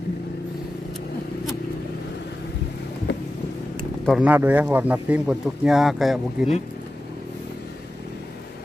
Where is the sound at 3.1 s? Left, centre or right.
Left.